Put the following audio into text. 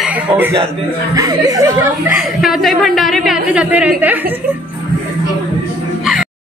पहुंच जाते हैं। हाँ, तो ये भंडारे पे आते जाते रहते हैं।